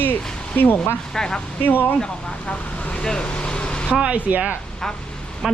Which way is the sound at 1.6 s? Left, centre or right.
Left.